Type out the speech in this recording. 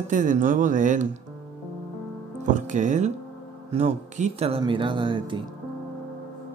De nuevo de Él, porque Él no quita la mirada de ti.